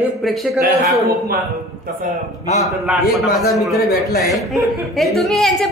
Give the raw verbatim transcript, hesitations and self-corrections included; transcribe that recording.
नाही, हा प्रेक्षकांना सोड. खूप मा- तसं मी तर हा, एक माझा मित्र भेटलाय. हे तुम्ही यांच्या.